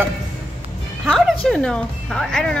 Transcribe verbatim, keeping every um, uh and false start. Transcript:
How did you know? How, I don't know.